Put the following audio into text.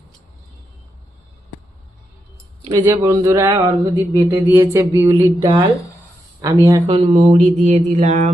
এই যে বন্ধুরা, অর্ঘ্যদীপ বেটে দিয়েছে বিউলির ডাল। আমি এখন মৌরি দিয়ে দিলাম।